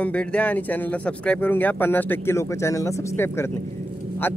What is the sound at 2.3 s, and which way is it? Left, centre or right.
Speech, left.